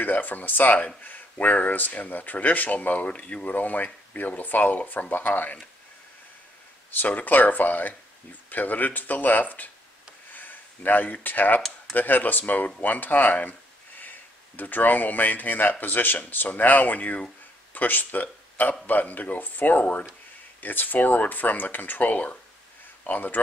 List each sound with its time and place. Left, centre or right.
0.0 s speech: left
6.9 s speech: left